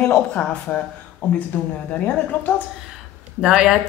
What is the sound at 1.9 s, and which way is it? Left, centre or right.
Speech, left.